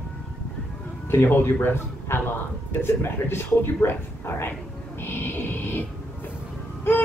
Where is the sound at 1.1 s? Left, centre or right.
Left.